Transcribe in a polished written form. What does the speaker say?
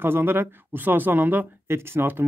Kazanarak uluslararası anlamda etkisini arttırmış.